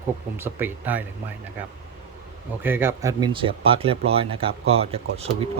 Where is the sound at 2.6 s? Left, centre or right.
Centre; by 5.2 s right.